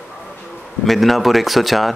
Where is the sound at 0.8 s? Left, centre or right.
Centre.